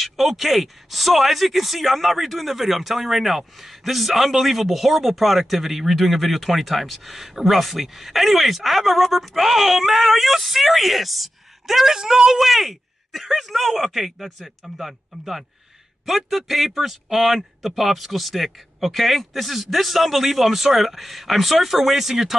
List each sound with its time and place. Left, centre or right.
0.0 s speech: centre
11.9 s a woman's voice: right
12.4 s speech: centre